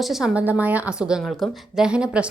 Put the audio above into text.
സംബന്ധമായ അസുഖങ്ങൾക്കും ദഹന.